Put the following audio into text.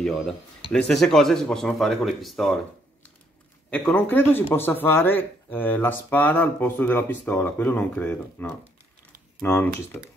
Yoda. Le stesse cose si possono fare con le pistole. Ecco, non credo si possa fare la spada al posto della pistola, quello non credo, no. No, non ci sta.